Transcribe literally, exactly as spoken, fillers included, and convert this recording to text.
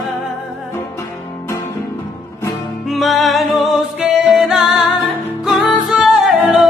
Manos que dan consuelo.